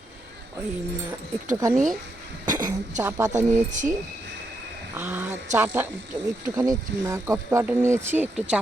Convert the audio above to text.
ওই একটুখানি চা পাতা নিয়েছি, আর চাটা একটুখানি কফি পাউডার নিয়েছি, একটু চা।